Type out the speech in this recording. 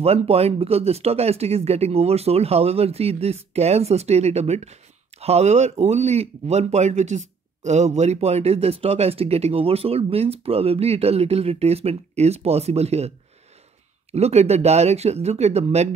One point, because the stochastic is getting oversold. However, see, this can sustain it a bit. However, only one point which is worry point is the stochastic getting oversold means probably it a little retracement is possible here. Look at the direction, look at the MACD.